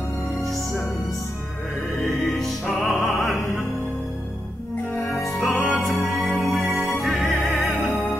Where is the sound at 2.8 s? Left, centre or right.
Left.